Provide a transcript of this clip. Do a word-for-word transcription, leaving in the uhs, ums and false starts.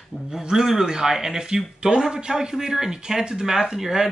Really, really high. And if you don't have a calculator and you can't do the math in your head,